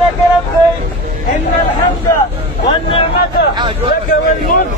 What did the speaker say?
لك لبيك، إن الحمد والنعمة لك والملك.